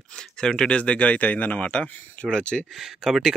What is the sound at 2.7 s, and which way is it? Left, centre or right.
Speech, centre.